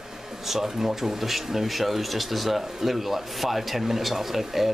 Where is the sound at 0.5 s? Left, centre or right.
Centre.